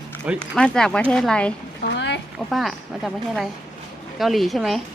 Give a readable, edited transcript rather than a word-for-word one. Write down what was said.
มาจากประเทศอะไร โอ้ย โอป้า มาจากประเทศอะไร เกาหลีใช่ไหม